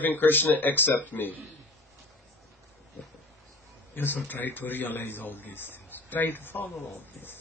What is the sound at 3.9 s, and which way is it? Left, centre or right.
Speech, left.